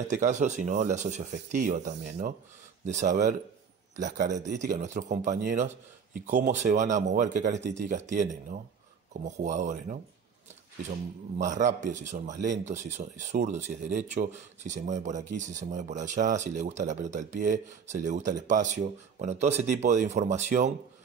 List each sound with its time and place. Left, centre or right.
0.1 s speech: right
11.3 s speech: right